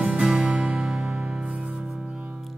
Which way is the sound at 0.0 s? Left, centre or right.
Right.